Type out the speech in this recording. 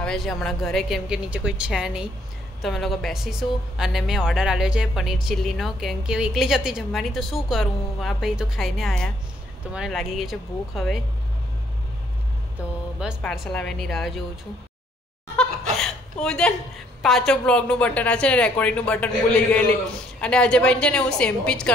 આવે છે હમણાં ઘરે, કેમ કે નીચે કોઈ છે નહીં, તો અમે લોકો બેસીશું. અને મેં ઓર્ડર આપ્યો છે પનીર ચીલીનો, કેમ કે એકલી જ હતી જમવાની, તો શું કરું? આ ભાઈ તો ખાઈને આવ્યા, તો મને લાગી ગઈ છે ભૂખ હવે. તો બસ પાર્સલ આવે એની રાહ જોઉં છું. હું છે ને પાછો બ્લોગનું બટન આ છે ને, રેકોર્ડિંગનું બટન ભૂલી ગયેલી. અને અજયભાઈ છે ને હું સેમ પીચ.